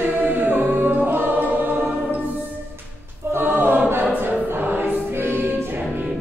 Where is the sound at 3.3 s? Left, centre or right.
Right.